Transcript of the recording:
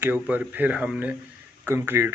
के ऊपर फिर हमने कंक्रीट।